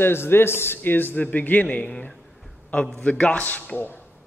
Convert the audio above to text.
Says this is the beginning of the gospel.